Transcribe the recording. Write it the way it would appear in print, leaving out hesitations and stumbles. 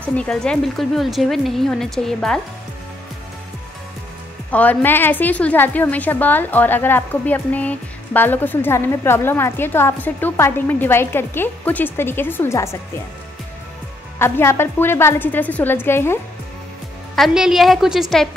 से निकल जाएं, बिल्कुल भी उलझे हुए नहीं होने चाहिए बाल। और मैं ऐसे ही सुलझाती हूँ हमेशा बाल। और अगर आपको भी अपने बालों को सुलझाने में प्रॉब्लम आती है तो आप उसे 2 पार्टिंग में डिवाइड करके कुछ इस तरीके से सुलझा सकते हैं। अब यहाँ पर पूरे बाल अच्छी तरह से सुलझ गए हैं। अब ले लिया है कुछ इस टाइप।